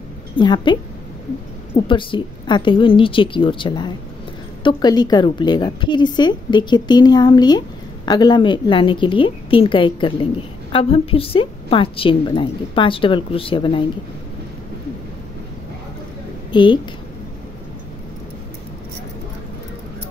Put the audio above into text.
यहाँ पे ऊपर से आते हुए नीचे की ओर चला है तो कली का रूप लेगा। फिर इसे देखिए 3 यहाँ हम लिए, अगला में लाने के लिए 3 का 1 कर लेंगे। अब हम फिर से 5 चेन बनाएंगे, 5 डबल क्रोशिया बनाएंगे। 1,